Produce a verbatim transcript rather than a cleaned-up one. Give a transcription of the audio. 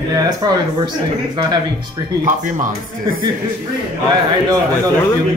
Yeah, that's probably the worst thing, is not having experience. Pop your monsters. I, I know, I know that feeling.